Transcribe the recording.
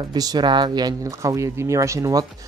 بالسرعة يعني القوية دي 120 واط.